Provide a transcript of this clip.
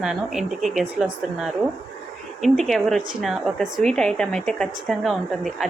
ఇంటికి గెస్ట్లు వస్తున్నారు. ఇంటికి ఎవరు వచ్చినా ఒక స్వీట్ ఐటెం అయితే ఖచ్చితంగా ఉంటుంది.